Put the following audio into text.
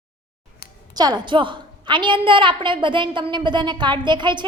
ચાલો, જો આની અંદર આપણે બધાને, તમને બધાને કાર્ડ દેખાય છે.